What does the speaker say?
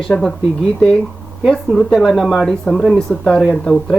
ದೇಶಭಕ್ತಿ ಗೀತೆ, ಎಸ್, ನೃತ್ಯಗಳನ್ನು ಮಾಡಿ ಸಂಭ್ರಮಿಸುತ್ತಾರೆ ಅಂತ ಉತ್ತರ.